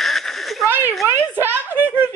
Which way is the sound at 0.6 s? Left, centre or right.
Right.